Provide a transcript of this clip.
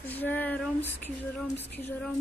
Żeromski, Żeromski, Żeromski.